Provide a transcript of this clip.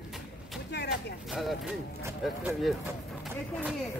Muchas gracias. Nada, sí, este bien. Este bien.